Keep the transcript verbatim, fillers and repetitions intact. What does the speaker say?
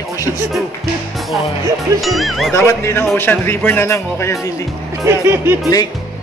Oceans two. Oh, oh, dapat hindi na ocean, river na lang, o kaya lily. Kaya, ano, lake.